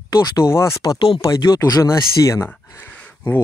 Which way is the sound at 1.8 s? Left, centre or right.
Left.